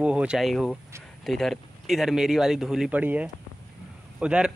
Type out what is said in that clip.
वो हो चाहे हो। तो इधर मेरी वाली धूली पड़ी है, उधर।